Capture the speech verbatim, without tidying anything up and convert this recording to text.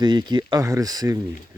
Які агресивні.